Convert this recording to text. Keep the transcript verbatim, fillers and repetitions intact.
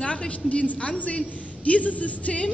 Nachrichtendienst ansehen. Dieses System